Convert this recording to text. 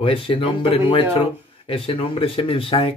Ese nombre nuestro, ese nombre, ese mensaje.